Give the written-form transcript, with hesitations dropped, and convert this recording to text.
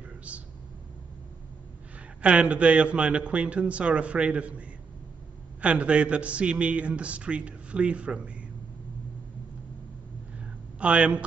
And they of mine acquaintance are afraid of me, and they that see me in the street flee from me. I am